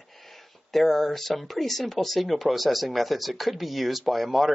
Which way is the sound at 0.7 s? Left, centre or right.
Centre.